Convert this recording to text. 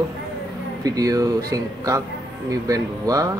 Video singkat Mi Band 2.